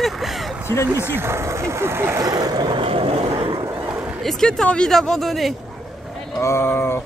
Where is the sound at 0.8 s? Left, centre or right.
Right.